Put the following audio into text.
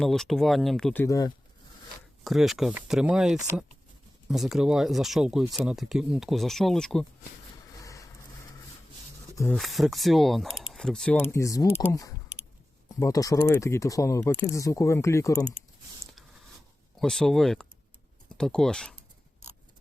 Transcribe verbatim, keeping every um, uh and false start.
Налаштуванням тут іде. Кришка тримається, закриває, защолкується на, такі, на таку защолочку. Е, Фрикціон. Фрикціон із звуком. Багатошаровий такий тефлоновий пакет зі звуковим клікером. Осьовик також.